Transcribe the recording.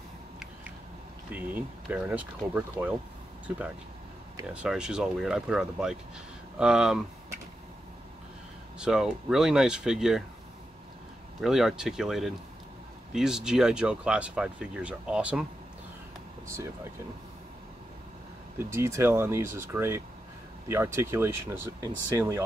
The Baroness Cobra Coil 2-pack. Yeah, sorry, she's all weird. I put her on the bike. So, really nice figure. Really articulated. These G.I. Joe classified figures are awesome. Let's see if I can... The detail on these is great. The articulation is insanely